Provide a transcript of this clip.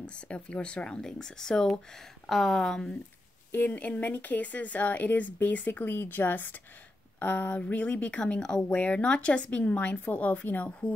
Of your surroundings. So in many cases, it is basically just really becoming aware, not just being mindful of, you know, who